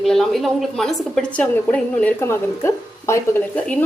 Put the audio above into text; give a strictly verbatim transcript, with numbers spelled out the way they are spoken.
எல்லாம் இல்லை உங்களுக்கு மனசுக்கு பிடிச்சவங்க கூட இன்னும் நெருக்கமாகிறதுக்கு வாய்ப்புகள் இருக்கு. இன்னும்.